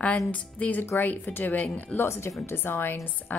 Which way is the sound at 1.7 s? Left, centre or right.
Left.